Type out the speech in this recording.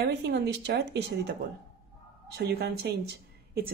Everything on this chart is editable, so you can change its